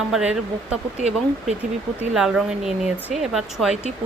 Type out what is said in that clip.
নাম্বারের মুক্তাপুতি এবং পৃথিবী পুঁতি লাল রঙের নিয়ে নিয়েছি। এবার 6টি।